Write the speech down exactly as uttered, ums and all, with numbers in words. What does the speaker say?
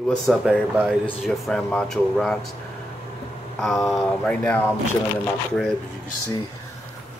What's up, everybody? This is your friend Macho Rocks. Uh, right now, I'm chilling in my crib, if you can see.